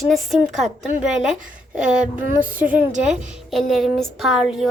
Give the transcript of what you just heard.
İçine sim kattım böyle. Bunu sürünce ellerimiz parlıyor.